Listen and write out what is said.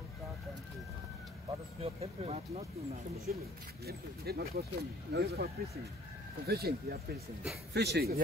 War das früher Tempel? But not too now. Zum Schwimmen. Not for swimming. Not for fishing. For fishing? Yeah, fishing. Fishing.